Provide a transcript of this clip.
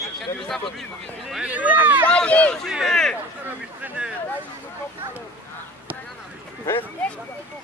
Siedmiu zawodników jest.